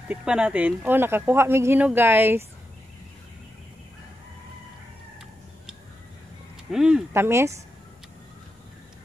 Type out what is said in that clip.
Tikman natin. Oh, nakakuha mig hinog, guys. Tamis.